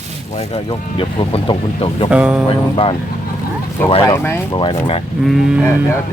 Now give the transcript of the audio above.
ไว้ก็ยก เดี๋ยวฝนตก ฝนตก ยกไว้บนบ้าน ບໍ່ໄຫວດອກ ບໍ່ໄຫວດອກນະ. ດຽວ